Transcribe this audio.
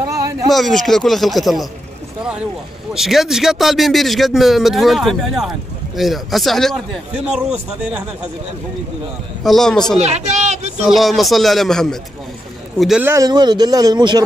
ما في مشكلة، كلها خلقه الله. ايش قد طالبين بير؟ ايش قد مدفوع لكم؟ اي نعم. هسه احنا في مروس خذيناها من الحزب 1100 دولار. اللهم صل على محمد. ودلال وين؟ ودلال مو.